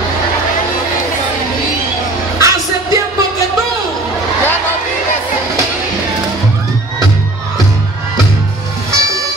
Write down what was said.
Hace tiempo que tú ya no vives en mí.